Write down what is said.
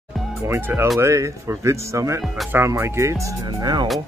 Going to LA for VidSummit. I found my gate and now